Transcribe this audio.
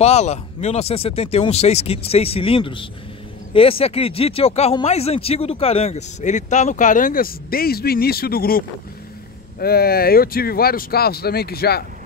Opala, 1971, 6 cilindros. Esse, acredite, é o carro mais antigo do Carangas. Ele está no Carangas desde o início do grupo. Eu tive vários carros também que já